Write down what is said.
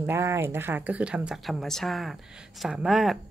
ได้นะคะ ก็คือทำจากธรรมชาติ สามารถ